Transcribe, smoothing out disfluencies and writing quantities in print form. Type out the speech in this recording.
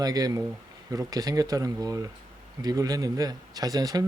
뭐 이렇게 생겼다는 걸 리뷰를 했는데 자세한 설명.